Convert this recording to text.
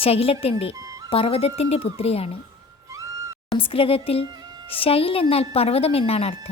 ശൈലത്തിന്റെ, പർവ്വതത്തിന്റെ പുത്രിയാണ്. സംസ്കൃതത്തിൽ ശൈൽ എന്നാൽ പർവ്വതം എന്നാണ് അർത്ഥം.